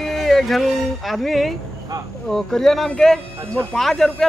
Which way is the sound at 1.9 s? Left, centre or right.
Right.